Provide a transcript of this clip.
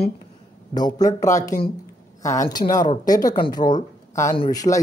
Doppler tracking, antenna rotator control, and visualization.